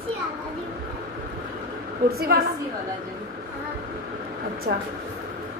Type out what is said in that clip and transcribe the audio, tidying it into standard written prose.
कुर्सी वाला? कुर्सी वाला जिम। अच्छा।